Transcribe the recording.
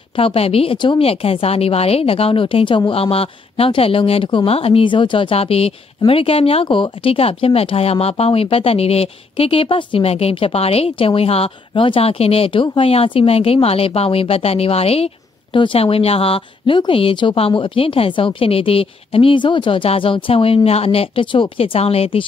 ထောက်ပံ့ပြီး အကျိုးမြတ်ခံစားနေပါတယ်။ ၎င်းတို့ထိန်းချုပ်မှုအောက်မှာ နောက်ထပ်လုပ်ငန်းတစ်ခုမှ အမည်ဆိုးကျော်ကြားပြီး အမေရိကန်များကို အဓိကပစ်မှတ်ထားရမှာ ပါဝင်ပတ်သက်နေတဲ့ KK Park စီမံကိန်းဖြစ်ပါတယ်။ တင်ဝင်းဟာ ရောဂျာခင်နဲ့အတူ ဟွမ်ယာစီမံကိန်းမှာလည်း ပါဝင်ပတ်သက်နေပါတယ်။ တို့ခြံဝင်းများဟာ လူ့ခွင့်ရေးချိုးဖောက်မှုအပြင်းထန်ဆုံးဖြစ်နေသည့် အမည်ဆိုးအကျော်ကြားဆုံးခြံဝင်းများအနက်တချို့ဖြစ်ကြောင်းလည်းသိ